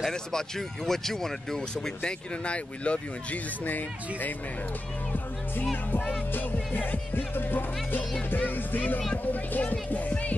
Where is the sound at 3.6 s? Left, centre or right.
Left.